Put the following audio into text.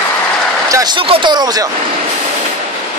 자, 시동권 떨어보세요.